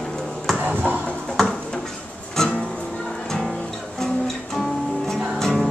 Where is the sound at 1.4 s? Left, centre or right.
Centre.